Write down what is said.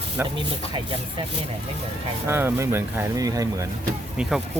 แล้ว จะมีหมึกไข่ยำแซ่บนี่แหละไม่เหมือนใคร เออไม่เหมือนใครไม่มีใครเหมือน มีข้าวคั่